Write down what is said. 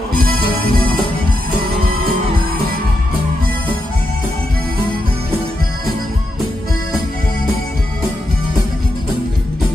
(no speech)